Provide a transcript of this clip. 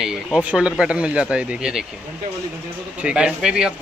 Off shoulder pattern मिल जाता है, ये देखिए। ये देखिए। ठीक है। बेल्ट पे भी।